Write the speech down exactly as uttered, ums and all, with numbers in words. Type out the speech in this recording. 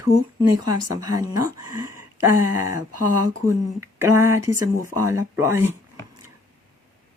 ทุกข์ในความสัมพันธ์เนาะ แต่พอคุณกล้าที่จะ move on และปล่อย